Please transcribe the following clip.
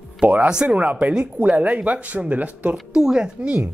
Por hacer una película live action de las Tortugas Ninja.